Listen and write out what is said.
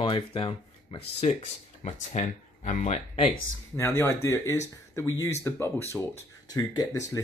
5 down, my 6, my 10, and my ace. Now the idea is that we use the Bubblesort to get this list